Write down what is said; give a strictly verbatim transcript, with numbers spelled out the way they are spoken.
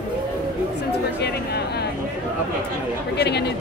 Since we're getting a, um, we're getting a new